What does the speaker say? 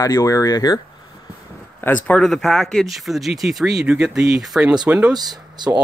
Patio area here. As part of the package for the GT3, you do get the frameless windows, so